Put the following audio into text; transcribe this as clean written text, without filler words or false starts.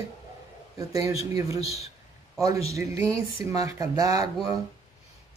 Eu tenho os livros Olhos de Lince, Marca d'Água.